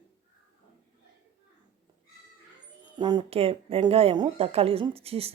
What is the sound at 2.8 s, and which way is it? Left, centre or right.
A woman's voice, centre.